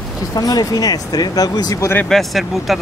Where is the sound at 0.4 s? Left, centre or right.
Left.